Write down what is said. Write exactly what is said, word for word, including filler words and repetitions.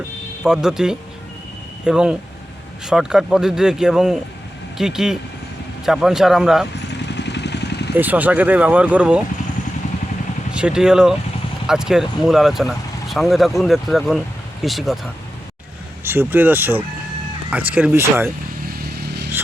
পদ্ধতি এবং শর্টকাট পদ্ধতি এবং কি কি চাপান সার আমরা এই শশা খেতে ব্যবহার করব, সেটি হলো আজকের মূল আলোচনা। সঙ্গে থাকুন, দেখতে থাকুন কৃষি কথা। সুপ্রিয় দর্শক, আজকের বিষয়।